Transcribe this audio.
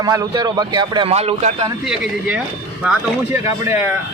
માલ ઉતારો, બાકી આપણે માલ ઉતારતા નથી એક જગ્યાએ. પણ આ તો શું છે કે આપણે.